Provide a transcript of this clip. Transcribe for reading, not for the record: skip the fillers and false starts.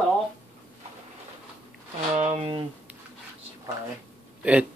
At all? Sorry. It.